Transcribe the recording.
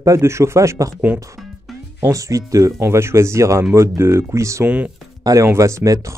Pas de chauffage par contre. Ensuite, on va choisir un mode de cuisson. Allez, on va se mettre